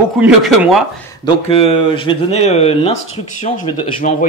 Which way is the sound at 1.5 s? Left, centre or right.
Centre.